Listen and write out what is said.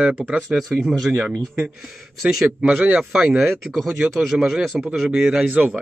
Popracuj nad swoimi marzeniami. W sensie marzenia fajne, tylko chodzi o to, że marzenia są po to, żeby je realizować.